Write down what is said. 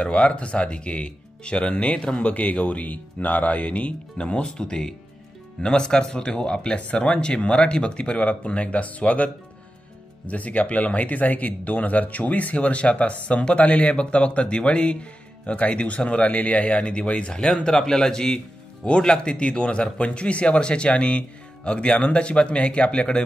सर्वार्थ साधिके शरण्ये त्र्यंबके गौरी नारायणी नमोस्तुते. नमस्कार श्रोते हो, आपल्या सर्वांचे मराठी भक्ती परिवारात पुन्हा एकदा स्वागत. जसे की आपल्याला माहितीच आहे की 2024 हे वर्ष आता संपत आलेले आहे. बघता बघता दिवाळी काही दिवसांवर आलेली आहे आणि दिवाळी झाल्यानंतर आपल्याला जी ओढ लागते ती 2025 या वर्षाची. आणि अगदी आनंदाची बातमी आहे की आपल्याकडे